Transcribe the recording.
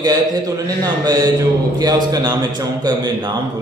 गए थे तो उन्होंने ना जो क्या उसका नाम है चौक का, मुझे नाम।